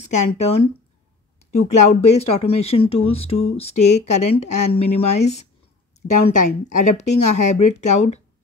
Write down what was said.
Can turn to cloud-based automation tools to stay current and minimize downtime. Adopting a hybrid cloud